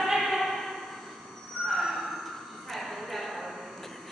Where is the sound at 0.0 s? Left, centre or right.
Centre.